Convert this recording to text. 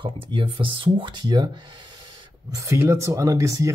Ihr versucht hier Fehler zu analysieren.